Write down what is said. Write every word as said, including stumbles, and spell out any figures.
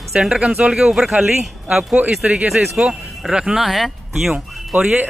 Centre console के ऊपर खाली आपको इस तरीके से इसको रखना है यूं, और ये।